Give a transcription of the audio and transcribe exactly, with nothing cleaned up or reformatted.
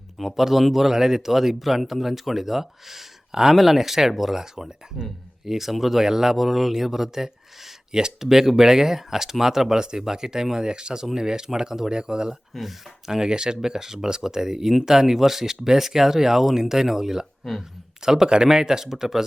ನಮ್ಮ ಅಪ್ಪರ್ದು ಒಂದು ಬೋರಲ್ಲಿ ಹಳೇದಿತ್ತು, ಅದು ಇಬ್ಬರು ಅಣ್ಣ ತಮ್ಮರು ಹಂಚ್ಕೊಂಡಿದ್ದು. ಆಮೇಲೆ ನಾನು ಎಕ್ಸ್ಟ್ರಾ ಎರಡು ಬೋರಲ್ಲಿ ಹಾಕ್ಸ್ಕೊಂಡೆ. ಈಗ ಸಮೃದ್ಧವಾಗಿ ಎಲ್ಲ ಬೋರಲ್ಲೂ ನೀರು ಬರುತ್ತೆ. ಎಷ್ಟು ಬೇಕು ಬೆಳೆಗೆ ಅಷ್ಟು ಮಾತ್ರ ಬಳಸ್ತೀವಿ, ಬಾಕಿ ಟೈಮ್ ಅದು ಎಕ್ಸ್ಟ್ರಾ ಸುಮ್ಮನೆ ವೇಸ್ಟ್ ಮಾಡೋಕ್ಕಂತ ಹೊಡಿಯೋಕೆ ಹೋಗಲ್ಲ. ಹಂಗಾಗಿ ಎಷ್ಟೆಷ್ಟು ಬೇಕು ಅಷ್ಟು ಬಳಸ್ಕೊತಾ ಇದೀವಿ. ಇಂಥ ಈ ವರ್ಷ ಇಷ್ಟು ಬೇಸಿಗೆ ಆದರೂ ಯಾವ ನಿಂತೇನೆ ಹೋಗಲಿಲ್ಲ. ಸ್ವಲ್ಪ ಕಡಿಮೆ ಆಯ್ತು ಅಷ್ಟು ಬಿಟ್ಟರೆ.